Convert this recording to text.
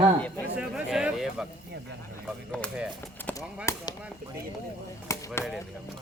แพ้เด้ บักโดแพ้ 2,000 2,000 บ่ได้เล่นครับ